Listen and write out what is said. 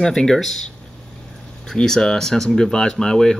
My fingers. Please send some good vibes my way.